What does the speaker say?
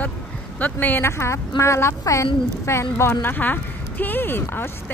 รถเมล์นะคะ มารับแฟนแฟนบอลนะคะ ที่เอาสเต